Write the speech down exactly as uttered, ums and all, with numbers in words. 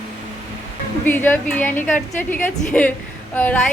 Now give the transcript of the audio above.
বিজয় বিরিয়ানি কাটছে, ঠিক আছে, রাইস।